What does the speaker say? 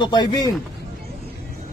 طيبين.